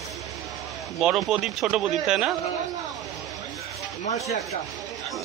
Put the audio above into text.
বড় প্রদীপ, ছোট প্রদীপ, তাই না? একটা।